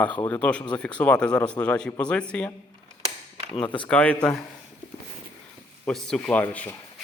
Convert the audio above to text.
Для того, щоб зафіксувати зараз в лежачій позиції, натискаєте ось цю клавішу.